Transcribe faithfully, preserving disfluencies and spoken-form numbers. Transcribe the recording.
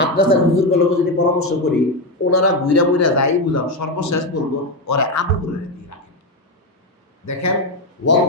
মাদ্রাসার হুজুরগুলোকে যদি পরামর্শ করি, ওনারা ঘুরা মুইরা যাই বুঝাম, সর্বশেষ বলবো ওরা আবু হুরায়রা দিয়ে রাখেন। দেখেন।